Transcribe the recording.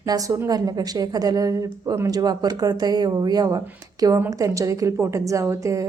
नासवून घालण्यापेक्षा एखाद्याला म्हणजे वापर करता यावा किंवा मग त्यांच्या देखील पोटात जावं ते.